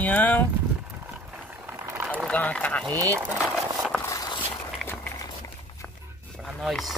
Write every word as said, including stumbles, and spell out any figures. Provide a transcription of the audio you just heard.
Alugar uma carreta pra nós.